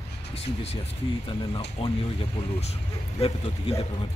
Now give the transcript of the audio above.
Η σύνδεση αυτή ήταν ένα όνειρο για πολλούς. Βλέπετε ότι γίνεται πραγματικότητα.